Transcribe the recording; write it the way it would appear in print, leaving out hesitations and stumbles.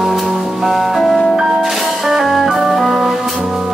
(no speech)